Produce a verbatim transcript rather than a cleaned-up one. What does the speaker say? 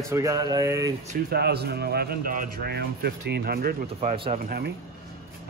So we got a two thousand eleven Dodge Ram fifteen hundred with the five seven Hemi.